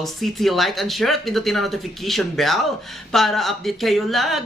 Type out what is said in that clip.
City. Like and share at pindutin ang notification bell para update kayo lagi.